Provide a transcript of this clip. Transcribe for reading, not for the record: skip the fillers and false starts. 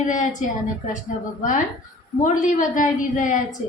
રહ્યા છે અને કૃષ્ણ ભગવાન મોરલી વગાડી રહ્યા છે.